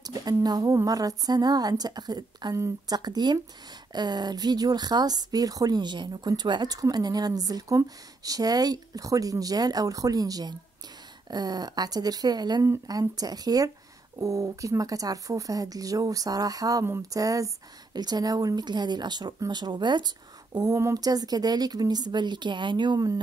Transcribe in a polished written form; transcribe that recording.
بأنه مرت سنة عن تقديم الفيديو الخاص بالخولنجان، وكنت وعدتكم أنني غنزل لكم شاي الخولنجان أو الخولنجان. أعتذر فعلا عن التأخير، وكيف ما كتعرفوا فهاد الجو صراحة ممتاز لتناول مثل هذه المشروبات، وهو ممتاز كذلك بالنسبة اللي كيعانيوا من.